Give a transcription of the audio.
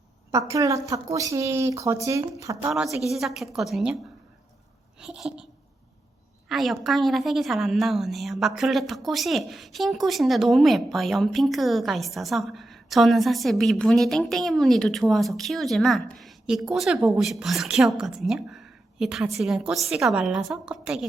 마큘라타 꽃이 거진 다 떨어지기 시작했거든요. 아, 역광이라 색이 잘 안 나오네요. 마큘라타 꽃이 흰 꽃인데 너무 예뻐요. 연핑크가 있어서 저는 사실 이 무늬 땡땡이 무늬도 좋아서 키우지만 이 꽃을 보고 싶어서 키웠거든요. 이게 다 지금 꽃씨가 말라서 껍데기.